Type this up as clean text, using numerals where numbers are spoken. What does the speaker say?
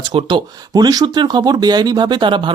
করত। পুলিশ সূত্রের খবর, বেআইনিভাবে তারা।